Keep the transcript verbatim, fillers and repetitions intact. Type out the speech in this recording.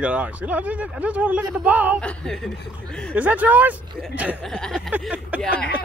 Got ox. You know, I just, I just want to look at the ball. Is that yours? Yeah.